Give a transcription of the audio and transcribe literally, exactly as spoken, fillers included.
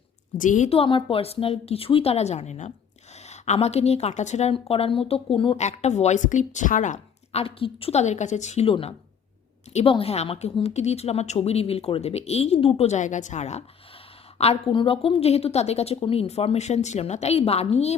যেহেতু আমার পার্সোনাল কিছুই তারা জানে না, আমাকে নিয়ে কাটাছেঁড়া করার মতো কোনো একটা ভয়েস ক্লিপ ছাড়া আর কিচ্ছু তাদের কাছে ছিল না, এবং হ্যাঁ, আমাকে হুমকি দিয়েছিল আমার ছবি রিভিল করে দেবে, এই দুটো জায়গা ছাড়া আর কোনো রকম যেহেতু তাদের কাছে কোনো ইনফরমেশান ছিল না, তাই বানিয়ে।